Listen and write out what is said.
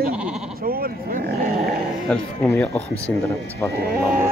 1150 درهم تبارك الله. اللهم.